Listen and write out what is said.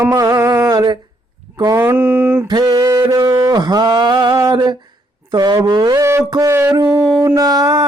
আমার কণ্ঠের হার, তব করুণা।